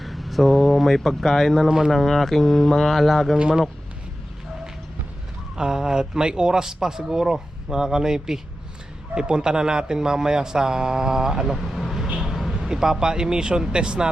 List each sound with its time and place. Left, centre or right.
0.0 s speech: centre
1.6 s a man's voice: centre
1.9 s speech: centre
5.5 s a man's voice: centre
11.7 s vehicle: centre
12.2 s a sound: centre
12.6 s a man's voice: centre